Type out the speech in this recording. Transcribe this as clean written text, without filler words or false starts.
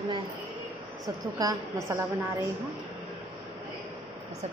मैं सत्तू का मसाला बना रही हूँ।